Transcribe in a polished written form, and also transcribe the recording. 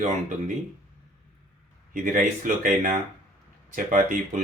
ఉంటుంది. ఇది రైస్లోకైనా చపాతీ,